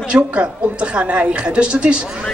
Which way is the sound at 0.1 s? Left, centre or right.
Right.